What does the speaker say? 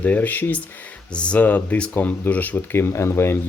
DDR6 з диском дуже швидким NVMe.